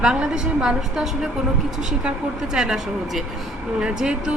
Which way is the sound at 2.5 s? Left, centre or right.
Centre.